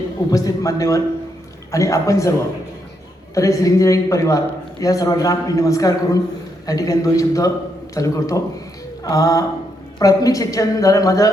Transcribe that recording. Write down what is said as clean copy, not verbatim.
उपस्थित मान्यवर आणि आपण सर्व, तर हे श्री इंजिनिअरिंग परिवार, या सर्वांना मी नमस्कार करून या ठिकाणी दोन शब्द चालू करतो. प्राथमिक शिक्षण झालं माझं.